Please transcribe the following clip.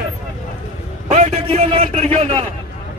भाई डगियो ना, डरियो ना।